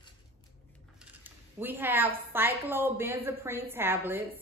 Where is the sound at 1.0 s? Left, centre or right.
Centre.